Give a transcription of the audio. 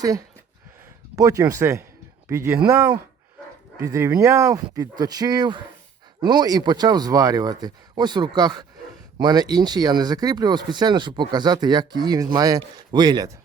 Потім все підігнав, підрівняв, підточив. Ну і почав зварювати. Ось в руках в мене інші, я не закріплював спеціально, щоб показати, як він має вигляд.